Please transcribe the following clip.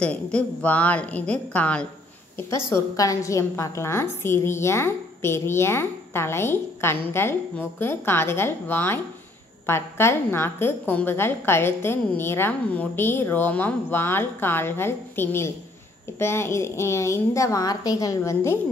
இது வால், இது கால். இப்போ சொற்களஞ்சியம் பார்க்கலாம். சிறிய, பெரிய, தலை, கண்கள், மூக்கு, காதுகள், வாய், பற்கள், நாக்கு, கொம்புகள், கழுத்து, நிறம், முடி, ரோமம், வால், கால்கள், திமில். இப்போ இந்த வார்த்தைகள் வந்து.